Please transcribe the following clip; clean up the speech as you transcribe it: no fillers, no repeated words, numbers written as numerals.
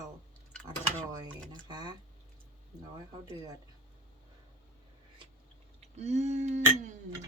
อร่อยนะคะ รอให้เขาเดือด